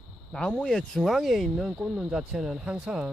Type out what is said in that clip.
나무의 중앙에 있는 꽃눈 자체는 항상